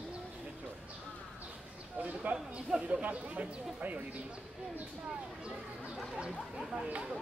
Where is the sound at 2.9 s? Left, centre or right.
Right.